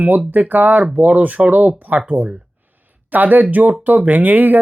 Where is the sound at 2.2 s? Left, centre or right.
Right.